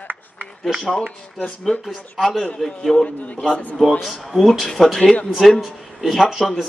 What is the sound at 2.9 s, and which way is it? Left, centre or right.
Speech, left.